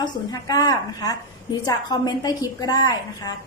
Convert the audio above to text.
9059 นะคะ หรือจะคอมเมนต์ใต้คลิปก็ได้นะคะ